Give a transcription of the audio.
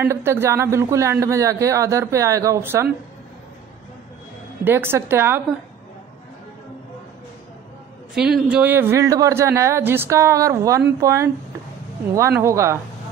And तक जाना, बिल्कुल एंड में जाके अदर पे आएगा ऑप्शन, देख सकते हैं आप। फिर जो ये बिल्ड वर्जन है जिसका अगर 1.1 होगा।